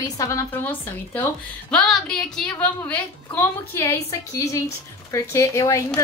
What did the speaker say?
Estava na promoção. Então, vamos abrir aqui e vamos ver como que é isso aqui, gente, porque eu ainda